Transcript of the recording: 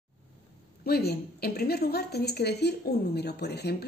Muy bien, en primer lugar tenéis que decir un número, por ejemplo,